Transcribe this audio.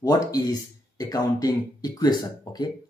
What is accounting equation? Okay.